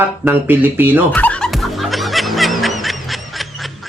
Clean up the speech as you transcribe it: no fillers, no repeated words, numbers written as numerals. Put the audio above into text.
Ng Pilipino.